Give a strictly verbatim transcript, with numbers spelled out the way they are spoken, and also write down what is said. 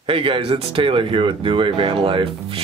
Hey guys, it's Taylor here with New Way Van Life.